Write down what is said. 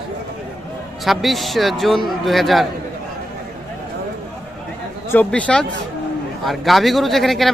26 June 2024 আজ। আর গাভী গরু যেখানে কেনা।